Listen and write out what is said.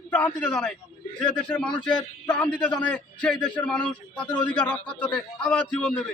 প্রাণ দিতে জানে। যে দেশের মানুষের প্রাণ দিতে জানে, সেই দেশের মানুষ তাদের অধিকার রক্ষার জন্য আবার জীবন দেবে।